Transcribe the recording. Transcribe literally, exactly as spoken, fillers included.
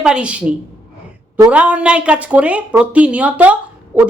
পারিসনি। তোরা অন্যায় কাজ করে প্রতিনিয়ত।